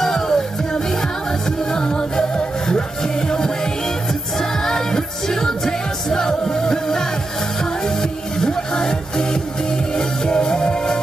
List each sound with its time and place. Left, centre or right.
0.0 s music: centre
1.7 s music: centre